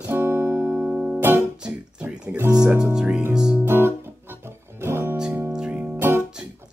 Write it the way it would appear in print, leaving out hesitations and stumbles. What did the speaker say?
1, 2, 3. Think of sets of threes. 1, 2, 3, 1, 2.